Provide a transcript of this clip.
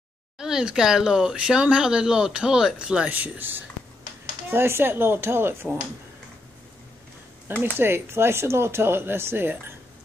Ellen's got a little, show them how the little toilet flushes. Flush that little toilet for them. Let me see. Flush the little toilet. Let's see it.